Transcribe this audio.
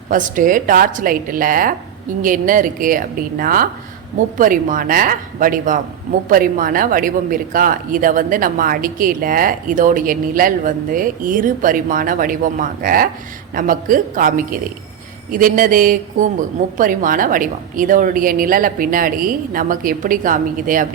First torch லைட்டில் இங்கே என்ன இருக்குது அப்படின்னா முப்பரிமாண வடிவம். முப்பரிமாண வடிவம் இருக்கா? இதை வந்து நம்ம அடிக்கையில் இதோடைய நிழல் வந்து இரு பரிமாண வடிவமாக நமக்கு காமிக்குது. இது என்னது? கூம்பு, முப்பரிமாண வடிவம். இதோடைய நிழலை பின்னாடி நமக்கு எப்படி காமிக்குது?